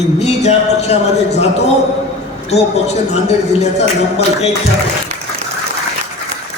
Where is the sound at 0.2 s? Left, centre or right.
Left.